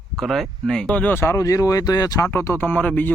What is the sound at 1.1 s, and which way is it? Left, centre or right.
Speech, left.